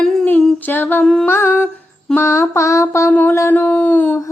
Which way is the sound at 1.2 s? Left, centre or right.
Left.